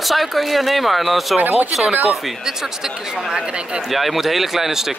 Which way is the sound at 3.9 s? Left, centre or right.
Centre.